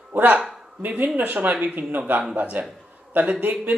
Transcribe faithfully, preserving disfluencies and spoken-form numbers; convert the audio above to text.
ওরা বিভিন্ন সময় বিভিন্ন গান বাজান, তাহলে দেখবেন।